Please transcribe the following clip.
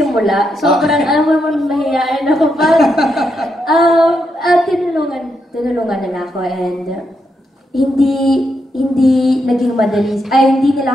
Simula, sobrang, alam mo naman, mahiyain ako pa. Tinulungan nila ako and hindi naging madali, ay hindi nila.